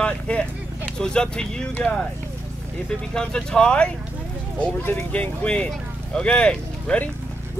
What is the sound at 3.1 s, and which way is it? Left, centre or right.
Speech, centre.